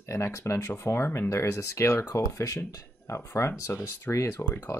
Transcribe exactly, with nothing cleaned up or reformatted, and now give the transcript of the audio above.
an exponential form, and there is a scalar coefficient out front, so this three is what we call